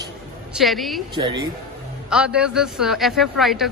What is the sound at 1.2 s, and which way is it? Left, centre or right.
A man's voice, centre.